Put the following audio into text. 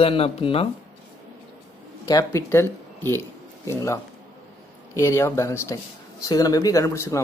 என்ன அப்படின்னா capital A, ஓகேங்களா? Area of balance tank. So இதை நம்ம எப்படி கண்டுபிடிச்சிக்கலாம்?